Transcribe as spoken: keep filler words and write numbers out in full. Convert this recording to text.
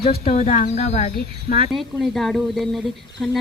ರಾಜ್ಯೋತ್ಸವದ ಅಂಗವಾಗಿ ಮಾತೇ ಕುಣಿದಾಡುವುದೆನ್ನದೆ ಕನ್ನಡ.